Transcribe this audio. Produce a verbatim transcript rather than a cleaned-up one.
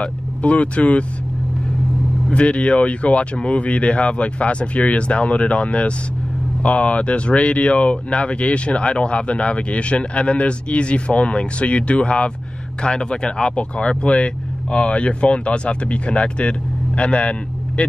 Bluetooth, video, you can watch a movie. They have like Fast and Furious downloaded on this. Uh, there's radio, navigation. I don't have the navigation. And then there's easy phone links. So you do have kind of like an Apple CarPlay. Uh, your phone does have to be connected. And then it